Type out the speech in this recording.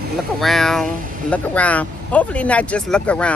Look around, look around. Hopefully not just look around.